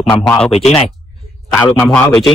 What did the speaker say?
Mầm hoa ở vị trí này, tạo được mầm hoa ở vị trí.